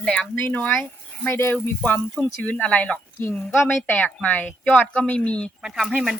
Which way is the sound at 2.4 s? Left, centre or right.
Centre.